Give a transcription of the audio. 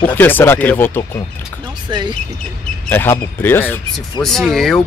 Por que será que ele votou contra? Não sei. É rabo preso? É, se fosse eu,